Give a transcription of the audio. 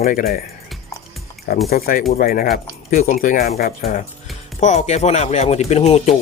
เลยก็ได้ ครับเขาใส่อุดไว้นะครับ เพื่อความสวยงามครับ พอเอาแกะฟองน้ำแล้วมันจะเป็นหูจง